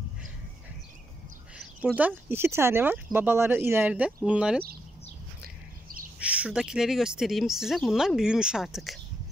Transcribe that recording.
Burada iki tane var. Babaları ileride bunların. Şuradakileri göstereyim size. Bunlar büyümüş artık.